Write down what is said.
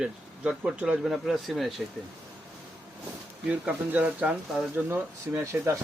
ঝটপট চলে আসবেন আপনারা সিমাইয়ের সাথে। পিওর কাতান যারা চান তাদের জন্য সিমাইয়ের সাথে।